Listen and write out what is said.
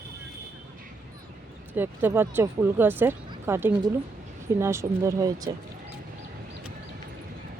দেখতে পাচ্ছ ফুল গাছের কাটিংগুলো কিনা সুন্দর হয়েছে।